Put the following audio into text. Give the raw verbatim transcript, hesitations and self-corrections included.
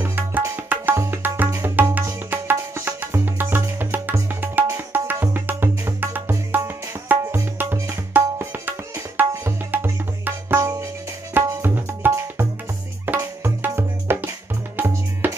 (no speech)